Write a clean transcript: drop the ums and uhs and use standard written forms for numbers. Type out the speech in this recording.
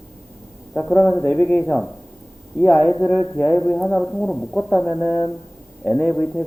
자, 그러면서 내비게이션 이 아이들을 div 하나로 통으로 묶었다면은 nav.